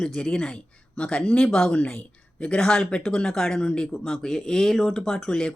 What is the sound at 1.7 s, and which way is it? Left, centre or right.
A woman's voice, left.